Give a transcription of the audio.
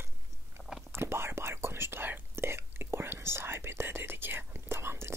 Bağır bağır konuştular. Oranın sahibi de dedi ki tamam dedi.